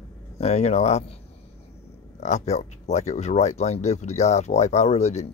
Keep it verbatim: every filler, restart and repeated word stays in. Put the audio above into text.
And, you know, I, I felt like it was the right thing to do for the guy's wife. I really didn't.